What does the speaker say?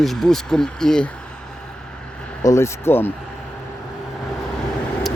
Між Буском і Олеськом.